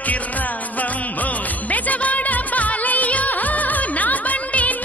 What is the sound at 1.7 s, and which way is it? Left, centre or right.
Music, left.